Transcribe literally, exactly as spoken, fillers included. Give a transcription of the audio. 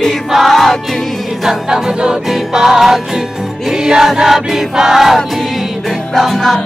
ফাঁকি, জানতাম যদি পাখি দিয়া যাবি ফাঁকি, দেখতাম না।